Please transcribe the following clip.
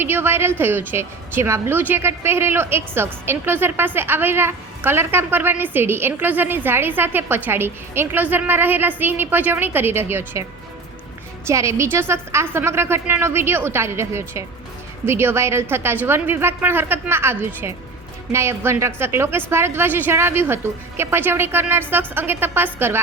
Video viral થયો છે, જેમાં બ્લુ જેકેટ પહેરેલો એક શખ્સ એન્ક્લોઝર પાસે આવેલા કલરકામ કરવાની સીડી એન્ક્લોઝરની જાળી સાથે પછાડી એન્ક્લોઝરમાં રહેલા સિંહની પજવણી કરી રહ્યો છે, જ્યારે બીજો શખ્સ આ સમગ્ર ઘટનાનો વિડીયો ઉતારી રહ્યો છે. વિડીયો વાયરલ થતાં જ વન વિભાગ પણ હરકતમાં આવ્યું છે. નાયબ વનરક્ષક લોકેશ ભારદ્વાજે જણાવ્યું હતું કે પજવણી કરનાર શખ્સ અંગે તપાસ કરવા.